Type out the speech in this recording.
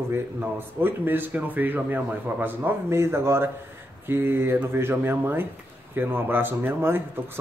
Não, 8 meses que eu não vejo a minha mãe. Vai fazer 9 meses agora que eu não vejo a minha mãe, que eu não abraço a minha mãe. Tô com